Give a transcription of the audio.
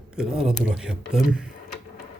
Böyle ara durak yaptım.